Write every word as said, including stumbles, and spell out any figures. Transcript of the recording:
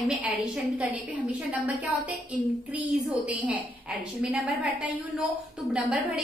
में एडिशन करने पे हमेशा नंबर क्या होते हैं, इंक्रीज होते हैं। एडिशन में नंबर बढ़ता है, you know, तो नंबर बढ़े।